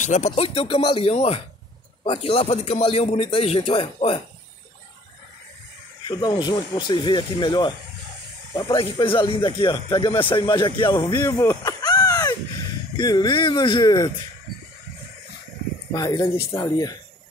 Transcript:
Oi, tem um camaleão, ó. Olha que lapa de camaleão bonita aí, gente. Olha, olha. Deixa eu dar um zoom aqui pra vocês verem aqui melhor. Olha pra aí que coisa linda aqui, ó. Pegamos essa imagem aqui ao vivo. Que lindo, gente. Ah, ele ainda está ali, ó.